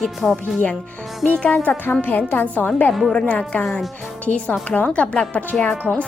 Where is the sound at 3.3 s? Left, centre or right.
Left.